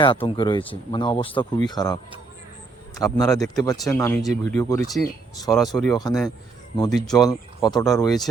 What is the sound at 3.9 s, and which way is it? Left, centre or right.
Speech, centre.